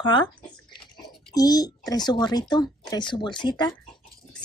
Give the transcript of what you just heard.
Crocs. Y trae su gorrito, trae su bolsita.